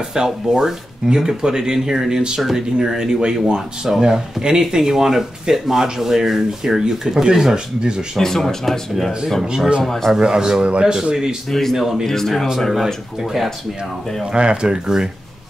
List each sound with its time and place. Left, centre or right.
0.1 s speech: centre
8.2 s speech: centre
9.4 s speech: centre
9.8 s speech: centre
10.1 s speech: centre
11.7 s speech: centre
12.1 s speech: centre
12.5 s speech: centre
14.3 s speech: right